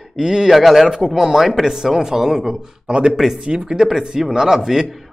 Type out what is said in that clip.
E a galera ficou com uma má impressão, falando que eu tava depressivo, que depressivo, nada a ver.